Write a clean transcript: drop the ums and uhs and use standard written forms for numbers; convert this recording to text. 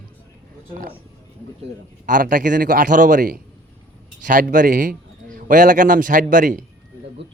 আর একটা কি জানি 18 বাড়ি, 60 বাড়ি, ওই এলাকার নাম 60 বাড়ি।